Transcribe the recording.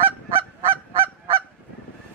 (no speech)